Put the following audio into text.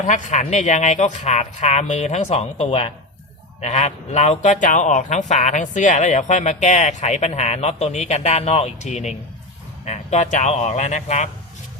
ถ้าขันเนี่ยยังไงก็ขาดคามือทั้งสองตัว นะครับ เราก็จะเอาออกทั้งฝาทั้งเสื้อแล้วเดี๋ยวค่อยมาแก้ไขปัญหาน็อตตัวนี้กันด้านนอกอีกทีหนึ่ง ก็จะเอาออกแล้วนะครับ